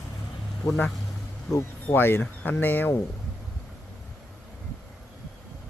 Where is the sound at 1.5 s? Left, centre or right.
Left.